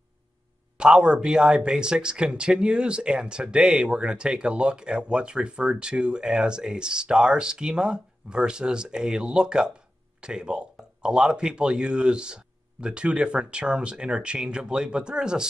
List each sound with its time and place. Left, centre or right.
0.7 s speech: centre